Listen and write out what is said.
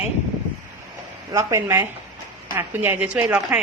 ล็อกเป็นไหม อ่ะคุณยายจะช่วยล็อกให้